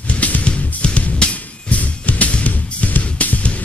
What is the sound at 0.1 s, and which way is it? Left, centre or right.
Music, left.